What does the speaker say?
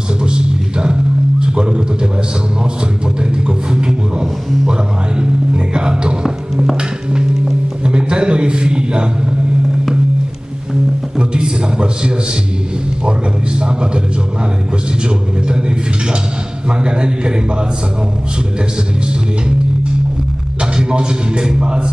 Possibilità, su quello che poteva essere un nostro ipotetico futuro oramai negato. E mettendo in fila notizie da qualsiasi organo di stampa, telegiornale di questi giorni, mettendo in fila manganelli che rimbalzano sulle teste degli studenti, lacrimogeni che rimbalzano.